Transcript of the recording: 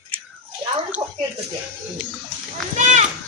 അവന് പൊക്കിയെടുത്തിട്ടേ.